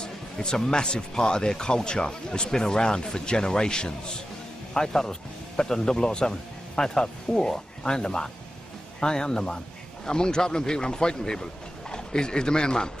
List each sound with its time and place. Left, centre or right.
0.0 s a man's voice: left